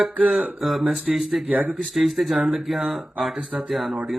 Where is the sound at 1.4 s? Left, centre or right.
Right.